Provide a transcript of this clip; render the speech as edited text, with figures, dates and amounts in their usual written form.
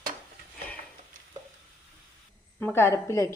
നമുക്ക് അരപ്പിലേക്ക്.